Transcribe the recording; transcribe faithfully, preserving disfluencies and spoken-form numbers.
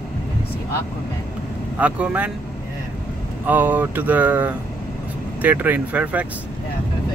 To see Aquaman. Aquaman? Yeah. Oh, to the theater in Fairfax? Yeah, Fairfax.